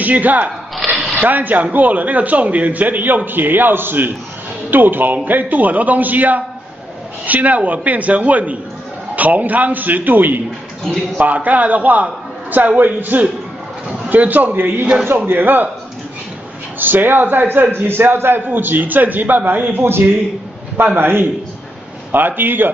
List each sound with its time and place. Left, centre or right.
0.0 s a man's voice: right
16.8 s a man's voice: right
21.0 s a man's voice: right